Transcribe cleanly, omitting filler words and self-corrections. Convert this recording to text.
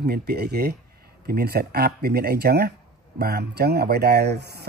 មានពាក្យអីគេវាមាន set up វាមានអីអញ្ចឹងណាបាទអញ្ចឹងអ្វីដែល។